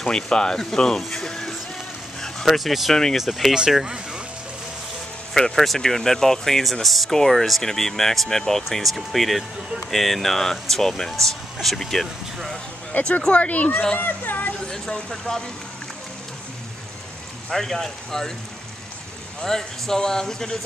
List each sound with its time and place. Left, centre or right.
0.0 s speech: centre
2.9 s speech: centre
3.5 s speech: centre
5.3 s speech: centre
12.9 s speech: left
14.6 s speech: centre
17.5 s speech: centre
19.4 s speech: centre